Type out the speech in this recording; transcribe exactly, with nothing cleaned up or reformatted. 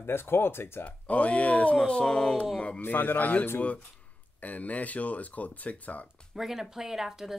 That's called TikTok. Oh, yeah, it's my song. My man Find it on YouTube. And that show is called TikTok. We're gonna play it after the.